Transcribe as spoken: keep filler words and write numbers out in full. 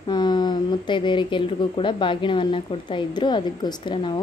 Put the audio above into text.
ಮುತ್ತೈದೆಯರಿಗೆ ಎಲ್ರಿಗೂ ಕೂಡ ಬಾಗಿಣವನ್ನು ಕೊಡ್ತಾಯಿದ್ರು. ಅದಕ್ಕೋಸ್ಕರ ನಾವು.